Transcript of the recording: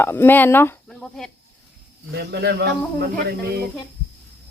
แม่นเนาะ มันบ่เผ็ด แบบนั้นว่า ตำบักหุ่ง มัน เผ็ดแต่ บ่ได้มี มันบ่เผ็ด.